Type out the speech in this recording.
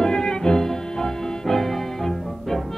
(no speech)